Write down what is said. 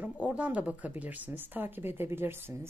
Oradan da bakabilirsiniz, takip edebilirsiniz.